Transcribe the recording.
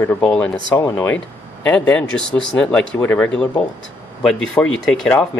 Ball and a solenoid, and then just loosen it like you would a regular bolt. But before you take it off,